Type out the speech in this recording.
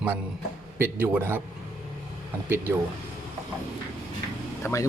มันปิดอยู่นะครับ มันปิดอยู่ ทำไมถึง